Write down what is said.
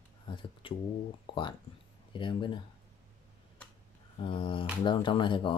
Thực chú quản thì đang biết nào. Đâu trong này thì có.